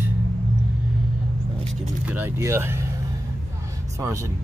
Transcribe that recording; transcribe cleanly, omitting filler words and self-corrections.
Let's give me a good idea as far as the